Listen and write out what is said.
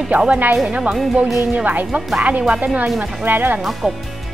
Chỗ bên đây thì nó vẫn vô duyên như vậy, vất vả đi qua tới nơi nhưng mà thật ra đó là ngõ cụt.